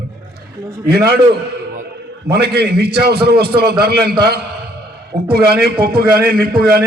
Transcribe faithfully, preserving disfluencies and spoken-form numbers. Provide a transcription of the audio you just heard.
ఈనాడు మనకి నిత్యావసర వస్తువుల ధరలు ఎంత? ఉప్పు కానీ, పప్పు కానీ, నిప్పు కానీ.